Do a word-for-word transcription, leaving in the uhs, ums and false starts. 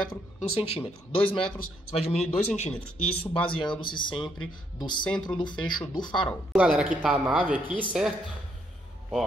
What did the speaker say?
Um centímetro. Dois metros, você vai diminuir dois centímetros. Isso baseando-se sempre do centro do fecho do farol. Galera, aqui tá a nave aqui, certo? Ó,